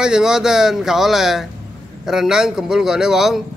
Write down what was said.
Nggih ngoten, gak oleh. Renang gembul nggone wong.